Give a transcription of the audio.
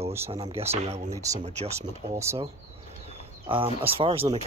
And I'm guessing I will need some adjustment also. As far as the